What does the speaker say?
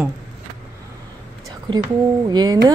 자, 그리고 얘는